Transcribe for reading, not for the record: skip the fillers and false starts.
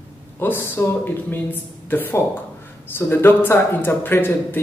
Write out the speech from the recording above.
Also, it means the fork. So the doctor interpreted